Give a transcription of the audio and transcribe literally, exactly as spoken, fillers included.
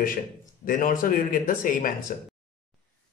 Then also we will get the same answer.